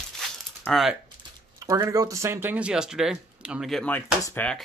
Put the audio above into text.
All right, we're going to go with the same thing as yesterday. I'm going to get Mike this pack.